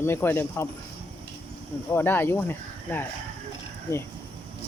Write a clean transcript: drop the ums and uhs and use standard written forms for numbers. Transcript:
ไม่ค่อยได้พับ ก็ได้อยู่เนี่ยได้ นี่